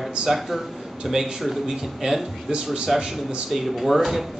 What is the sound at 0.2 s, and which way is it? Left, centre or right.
Speech, centre.